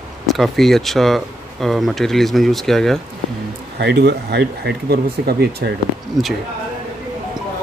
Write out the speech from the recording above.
काफ़ी अच्छा मटेरियल इसमें यूज़ किया गया। हाइट के पर्पज़ से काफ़ी अच्छा आइटम। जी।